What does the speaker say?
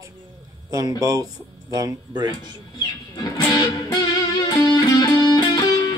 Then both, then bridge.